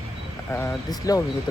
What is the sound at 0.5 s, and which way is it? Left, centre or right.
Speech, centre.